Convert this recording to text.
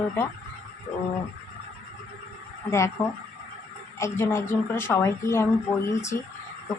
ওটা। তো দেখো, একজন একজন করে সবাইকেই আমি পরিয়েছি। তো।